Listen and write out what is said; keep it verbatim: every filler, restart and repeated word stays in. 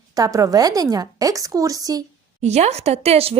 Та проведення екскурсій. Яхта теж.